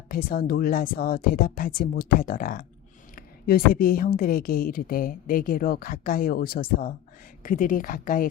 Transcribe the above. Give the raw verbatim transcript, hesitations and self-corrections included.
앞에서 놀라서 대답하지 못하더라. 요셉이 형들에게 이르되 내게로 가까이 오소서. 그들이 가까이.